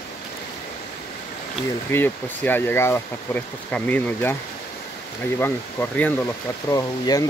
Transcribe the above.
Y el río pues sí ha llegado hasta por estos caminos ya. Ahí van corriendo los cuatro huyendo.